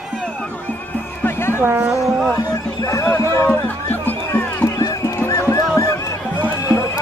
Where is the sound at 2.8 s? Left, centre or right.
Left.